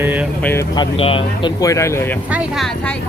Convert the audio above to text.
ไปพันกับต้นกล้วยได้เลยอ่ะ ใช่ค่ะใช่